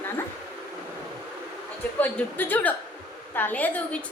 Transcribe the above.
నాన్న చెప్పు, జుట్టు చూడు, తలే.